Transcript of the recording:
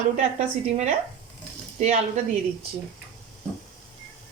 আলুটা একটা সিটি মেরে এই আলুটা দিয়ে দিচ্ছি।